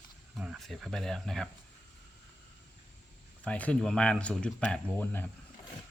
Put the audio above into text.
เสียบเข้าไปแล้วนะครับ ไฟขึ้นอยู่ประมาณ 0.8 โวลต์นะครับ